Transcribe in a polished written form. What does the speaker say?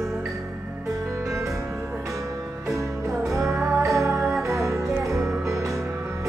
の想いは変わらないけど。